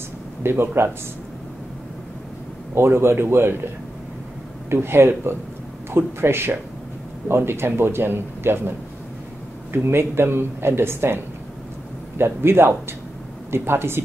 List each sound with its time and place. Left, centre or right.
0.4 s speech: right
2.7 s speech: right
4.6 s a woman's voice: right
12.2 s speech: right